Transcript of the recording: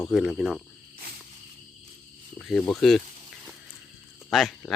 เอาคืนแล้วพี่น้อง คือบ่คือ ไป